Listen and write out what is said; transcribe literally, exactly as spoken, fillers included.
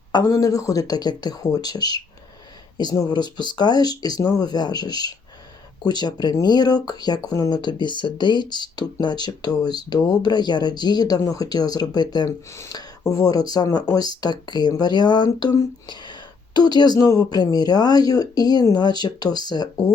А воно не виходить так, як ти хочеш. І знову розпускаєш, і знову в'яжеш. Куча примірок, як воно на тобі сидить, тут начебто ось добре, я радію, давно хотіла зробити ворот саме ось таким варіантом. Тут я знову приміряю і начебто все.